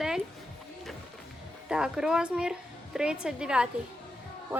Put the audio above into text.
Так, розмір 39.